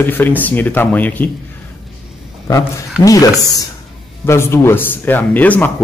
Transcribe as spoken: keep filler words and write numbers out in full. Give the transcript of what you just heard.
Diferencinha de tamanho aqui, tá? Miras das duas é a mesma coisa.